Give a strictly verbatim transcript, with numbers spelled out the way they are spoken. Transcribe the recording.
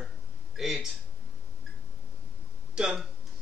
Eight. Done.